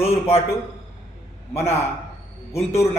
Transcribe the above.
రోజుల పాటు మన గుంటూరు.